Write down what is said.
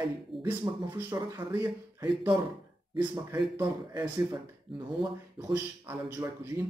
وجسمك ما فيهوش سعرات حرارية، جسمك هيضطر اسفا ان هو يخش على الجلايكوجين.